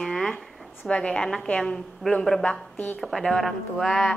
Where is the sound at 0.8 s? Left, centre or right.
Left; by 4.2 s centre.